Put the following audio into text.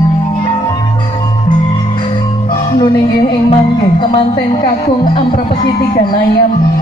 Nuninggih ing mangke temanten kakung amprepeki tiga ayam.